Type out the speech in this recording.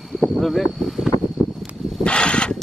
A little bit.